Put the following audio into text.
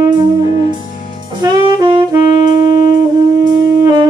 (no speech)